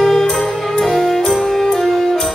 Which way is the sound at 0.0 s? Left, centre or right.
Centre.